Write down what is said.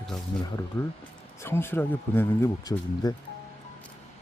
제가 오늘 하루를 성실하게 보내는 게 목적인데.